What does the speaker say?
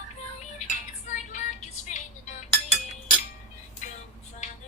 It's like luck is raining on me. Going farther.